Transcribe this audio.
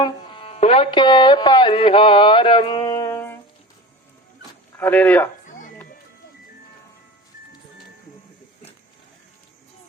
ఒకే పరిహారం. హల్లెలూయా.